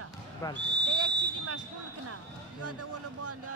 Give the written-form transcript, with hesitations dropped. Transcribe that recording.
بله. ده یک چیزی مشغول کنه، یا ده والیبال یا.